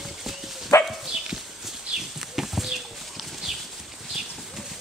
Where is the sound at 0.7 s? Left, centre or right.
Left.